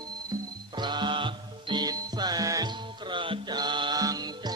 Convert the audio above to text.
ประสิทธิ์แสงกระจ่างแจ